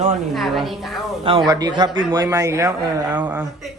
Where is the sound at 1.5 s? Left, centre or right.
Centre.